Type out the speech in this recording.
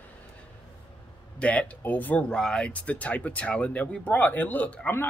That overrides the type of talent that we brought. And look, I'm not